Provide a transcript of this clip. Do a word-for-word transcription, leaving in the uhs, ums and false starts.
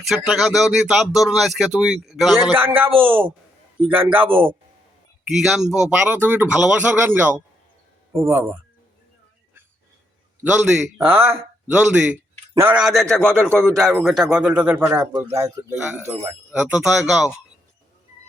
একশো টাকা দেওনি, তার ধরুন আজকে তুমি এর গান গাবো, কি গান গাবো? কি গান পারো তুমি? একটু ভালোবাসার গান গাও। ও বাবা। জলদি। হ্যাঁ। জলদি। না না, আজ একটা গজল কবিতা, একটা গজল টজল পাঠা। তো তাই গাও।